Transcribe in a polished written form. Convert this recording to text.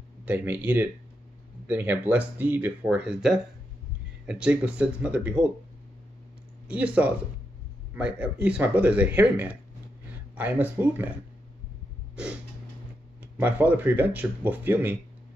That he may eat it, that he may have blessed thee before his death. And Jacob said to his mother, Behold, Esau, my brother, is a hairy man. I am a smooth man. My father peradventure will feel me.